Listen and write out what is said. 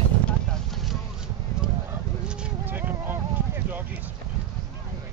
Take them home, doggies.